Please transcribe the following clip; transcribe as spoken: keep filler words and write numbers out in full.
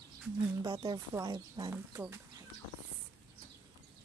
Mm, butterfly plant ko, guys.